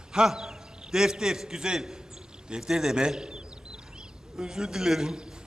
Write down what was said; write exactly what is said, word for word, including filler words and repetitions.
Ha, defter güzel. Defter de be. Özür dilerim.